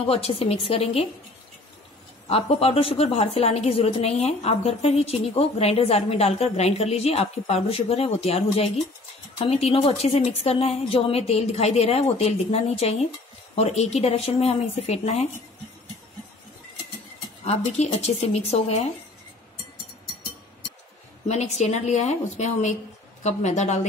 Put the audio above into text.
को अच्छे से मिक्स करेंगे। आपको पाउडर शुगर बाहर से लाने की जरूरत नहीं है, आप घर पर ही चीनी को ग्राइंडर जार में डालकर ग्राइंड कर लीजिए, आपकी पाउडर शुगर है वो तैयार हो जाएगी। हमें तीनों को अच्छे से मिक्स करना है। जो हमें तेल दिखाई दे रहा है वो तेल दिखना नहीं चाहिए और एक ही डायरेक्शन में हमें इसे फेंटना है। आप देखिए अच्छे से मिक्स हो गया है। मैंने एक स्ट्रेनर लिया है, उसमें हम 1 कप मैदा डाल देंगे।